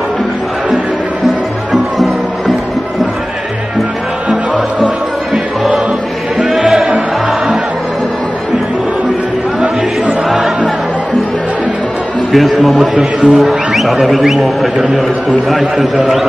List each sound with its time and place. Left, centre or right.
4.3 s music: right
6.5 s music: centre
12.3 s a man's voice: centre
12.9 s a man's voice: right
13.4 s a man's voice: centre